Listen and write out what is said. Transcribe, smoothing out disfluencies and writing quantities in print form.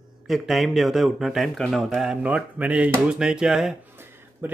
एक टाइम दिया होता है, उतना टाइम करना होता है। I am not, मैंने ये यूज़ नहीं किया है, बट।